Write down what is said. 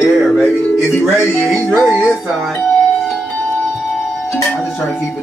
There, baby. Is he ready? Yeah, he's ready this time. I'm just trying to keep it.